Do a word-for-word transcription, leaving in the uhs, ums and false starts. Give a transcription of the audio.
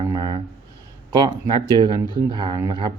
มา ก็นัดเจอกันครึ่งทางนะครับ